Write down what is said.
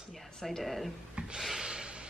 Yes, I did.